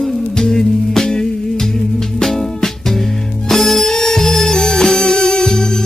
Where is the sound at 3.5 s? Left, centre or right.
Centre.